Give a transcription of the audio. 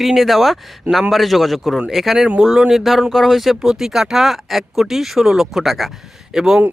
স্ক্রিনে দেওয়া নাম্বারে যোগাযোগ করুন। এখানের মূল্য নির্ধারণ করা হয়েছে প্রতি কাঠা 1 কোটি 16 লক্ষ টাকা এবং